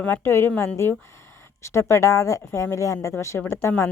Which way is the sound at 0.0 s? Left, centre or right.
Left.